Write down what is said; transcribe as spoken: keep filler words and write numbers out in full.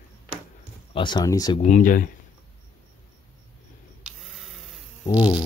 आसानी से घूम जाए। ओह।